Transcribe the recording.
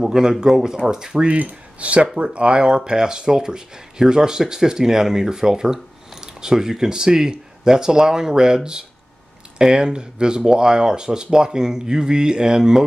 We're going to go with our three separate IRPass filters. Here's our 650 nanometer filter. So as you can see, that's allowing reds and visible IR. So it's blocking UV and